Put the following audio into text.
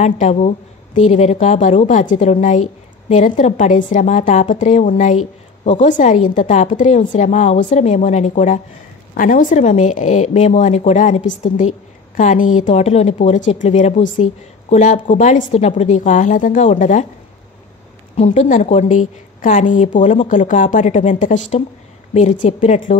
అంటావు? దీని వెనుక బరువు బాధ్యతలున్నాయి, నిరంతరం పడే శ్రమ, తాపత్రయం ఉన్నాయి. ఒక్కోసారి ఇంత తాపత్రయం, శ్రమ అవసరమేమోనని కూడా, అనవసరమేమో అని కూడా అనిపిస్తుంది. కానీ ఈ తోటలోని పూల చెట్లు విరబూసి కుబాళిస్తున్నప్పుడు నీకు ఆహ్లాదంగా ఉండదా? ఉంటుందనుకోండి. కానీ ఈ పూల మొక్కలు కాపాడటం ఎంత కష్టం. మీరు చెప్పినట్లు.